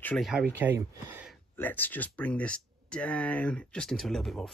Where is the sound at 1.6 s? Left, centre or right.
Centre.